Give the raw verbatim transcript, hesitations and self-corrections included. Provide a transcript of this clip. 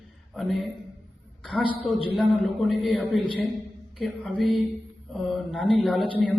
અને ખાસ તો જિલ્લાના લોકોને એ અપીલ છે કે આવી અ, નાની લાલચની.